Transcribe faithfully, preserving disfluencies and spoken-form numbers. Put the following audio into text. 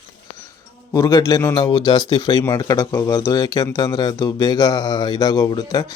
ಹುರ್ಗಡ್ಲೆನೂ ನಾವು ಜಾಸ್ತಿ ಫ್ರೈ ಮಾಡ್ಕೊಳಕ್ಕೆ ಹೋಗ್ಬಾರ್ದು, ಯಾಕೆ ಅಂತಂದರೆ ಅದು ಬೇಗ ಇದಾಗೋಗ್ಬಿಡುತ್ತೆ.